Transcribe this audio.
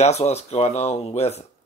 That's what's going on with